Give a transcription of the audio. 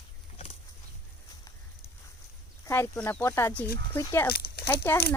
ખારકુના પોટાજી ફૂટ્યા ફાટ્યા.